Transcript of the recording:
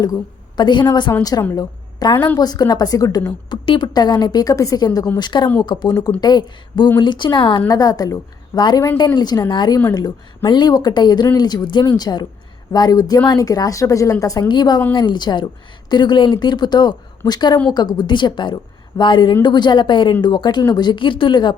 15వ సంవత్సరంలో ప్రాణం పోసుకున్న పసిగుడ్డును పుట్టి పుట్టగానే పీక పిసికేందుకు ముష్కరమూక పూనుకుంటే భూములిచ్చిన ఆ అన్నదాతలు, వారి వెంటే నిలిచిన నారీమణులు మళ్లీ ఒక్కటై ఎదురు నిలిచి ఉద్యమించారు. వారి ఉద్యమానికి రాష్ట్ర ప్రజలంతా సంఘీభావంగా నిలిచారు. తిరుగులేని తీర్పుతో ముష్కరమూకకు బుద్ధి చెప్పారు. వారి రెండు భుజాలపై రెండు ఒకట్లను భుజకీర్తులుగా.